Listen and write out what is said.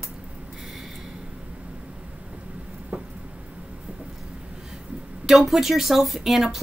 Don't put yourself in a